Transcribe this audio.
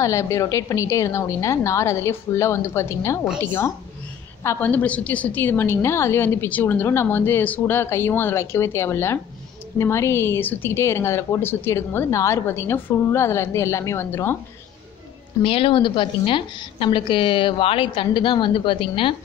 அதில் இப்படி ரொட்டேட் பண்ணிக்கிட்டே இருந்தோம் அப்படின்னா நார் அதிலே ஃபுல்லாக வந்து பார்த்திங்கன்னா ஒட்டிக்கும். அப்போ வந்து இப்படி சுற்றி சுற்றி இது பண்ணிங்கன்னா அதிலே வந்து பிச்சு விழுந்துரும். நம்ம வந்து சூடாக கையும் அதில் வைக்கவே தேவையில்ல. இந்த மாதிரி சுற்றிக்கிட்டே இருங்க. அதில் போட்டு சுற்றி எடுக்கும்போது நார் பார்த்திங்கன்னா ஃபுல்லாக அதில் இருந்து எல்லாமே வந்துடும். மேலும் வந்து பார்த்திங்கன்னா நம்மளுக்கு வாழைத்தண்டு தான் வந்து பார்த்திங்கன்னா.